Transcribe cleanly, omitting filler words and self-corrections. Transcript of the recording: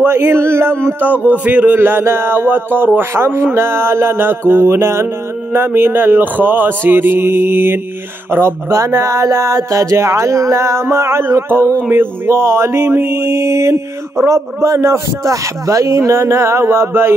وإن لم تغفر لنا وترحمنا لنكونن من الخاسرين. ربنا لا تجعلنا مع القوم الظالمين. ربنا افتح بيننا وبين.